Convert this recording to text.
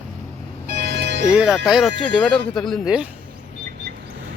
ఈడ టైర్ వచ్చి డివైడర్కి తగిలింది.